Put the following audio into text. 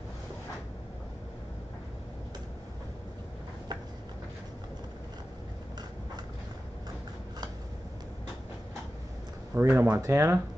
Marino Montana.